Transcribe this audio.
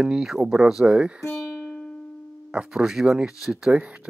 Obrazech a v prožívaných citech.